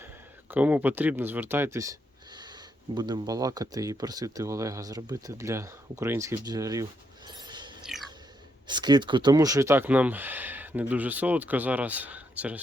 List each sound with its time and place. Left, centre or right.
0.5 s speech: centre
7.3 s a sound: centre
8.6 s speech: centre